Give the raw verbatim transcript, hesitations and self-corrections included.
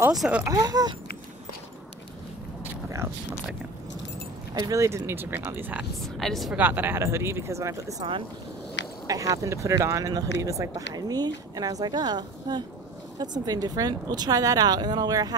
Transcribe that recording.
Also, ah! Okay, one second. I really didn't need to bring all these hats. I just forgot that I had a hoodie because when I put this on, I happened to put it on and the hoodie was like behind me, and I was like, oh, huh, that's something different. We'll try that out and then I'll wear a hat.